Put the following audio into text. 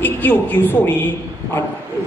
1994年啊。